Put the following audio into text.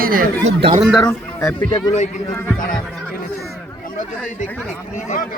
খুব দারুণ দারুণ পিঠাগুলোই কিন্তু তারা এনেছে। আমরা যদি দেখি।